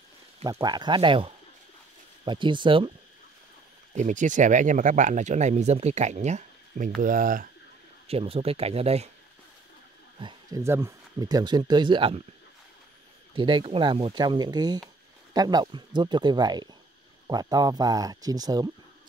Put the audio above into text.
Và quả khá đều và chín sớm. Thì mình chia sẻ với anh em và các bạn là chỗ này mình dâm cây cảnh nhé. Mình vừa chuyển một số cây cảnh ra đây. Trên dâm mình thường xuyên tưới giữ ẩm. Thì đây cũng là một trong những cái tác động giúp cho cây vải quả to và chín sớm.